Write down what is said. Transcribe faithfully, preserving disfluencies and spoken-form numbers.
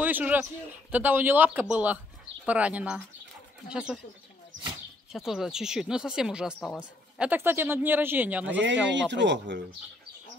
Видишь, уже тогда у нее лапка была поранена. Сейчас, сейчас тоже чуть-чуть, но совсем уже осталось. Это, кстати, на дне рождения она А я ее не лапой. Трогаю.